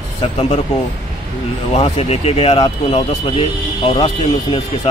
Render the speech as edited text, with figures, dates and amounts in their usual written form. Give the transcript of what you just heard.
सितंबर को वहाँ से लेके गया रात को 9-10 बजे और रास्ते में उसने उसके साथ।